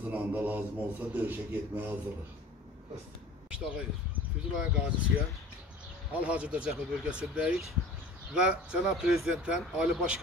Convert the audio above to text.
Anda lazım olsa döyüşə getməyə hazırıq. Ağayev, Füzuli rayon qazisiyəm. Hal-hazırda cəbhə bölgəsindəyik və cənab prezidentdən Ali Baş.